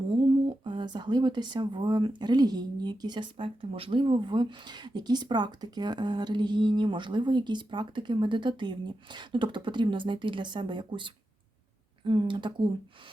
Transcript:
Самому заглибитися в релігійні якісь аспекти, можливо, в якісь практики релігійні, можливо, якісь практики медитативні. Ну, тобто потрібно знайти для себе якусь таку.